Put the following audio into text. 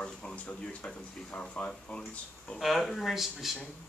As opponents go, do you expect them to be Power 5 opponents? It remains to be seen.